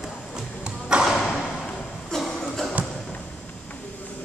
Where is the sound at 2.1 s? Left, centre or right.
Centre.